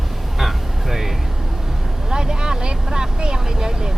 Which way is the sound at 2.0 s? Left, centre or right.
Right.